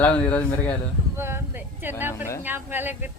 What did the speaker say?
ఎలా ఉంది ఈరోజు మిరగాయలు? బాగుంది. చిన్నప్పుడు జ్ఞాపకాలే.